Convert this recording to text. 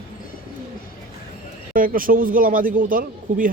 একটা সবুজ গোলা মাদি কবুতর, খুবই।